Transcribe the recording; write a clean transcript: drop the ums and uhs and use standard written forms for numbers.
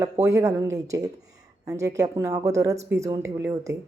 पोहे घालून घ्यायचे आहेत, जे की आपण अगोदरच भिजवून ठेवले होते.